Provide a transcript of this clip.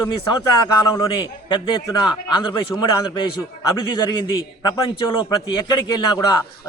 9 సంవత్సరాల కాలంలోనే పెద్ద ఎత్తున ఆంధ్రప్రదేశ్, ఉమ్మడి ఆంధ్రప్రదేశ్ అభివృద్ధి జరిగింది. ప్రపంచంలో ప్రతి ఎక్కడికి వెళ్ళినా కూడా.